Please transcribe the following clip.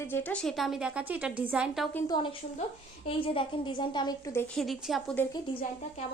যেটা সেটা আমি দেখাচ্ছি। এটা ডিজাইনটাও কিন্তু অনেক সুন্দর। এই যে দেখেন ডিজাইনটা আমি একটু দেখিয়ে দিচ্ছি আপুদেরকে ডিজাইনটা কেমন।